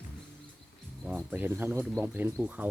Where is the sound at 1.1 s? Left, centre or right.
Right.